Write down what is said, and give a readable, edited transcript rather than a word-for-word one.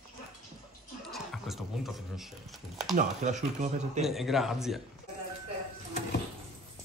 Sì, a questo punto finisce. No, ti lascio l'ultimo pezzo a te. Grazie.